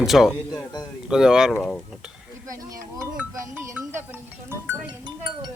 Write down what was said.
கொஞ்சம் கொஞ்சம் வாரணும். இப்போ நீங்கள் ஒரு இப்போ வந்து எந்த இப்போ நீங்கள் சொன்னது பூரா எந்த ஒரு.